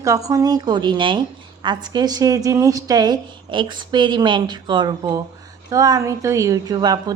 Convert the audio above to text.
কখনই করি নাই, আজকে সেই জিনিসটাই এক্সপেরিমেন্ট করব। তো আমি তো ইউটিউব আপু।